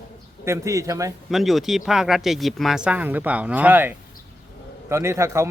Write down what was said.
เต็มที่ใช่ไหม มันอยู่ที่ภาครัฐจะหยิบมาสร้างหรือเปล่าเนาะ ใช่ ตอนนี้ถ้าเขา